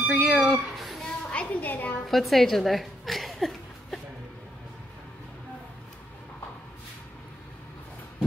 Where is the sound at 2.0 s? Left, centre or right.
Centre.